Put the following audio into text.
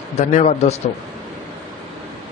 धन्यवाद दोस्तों।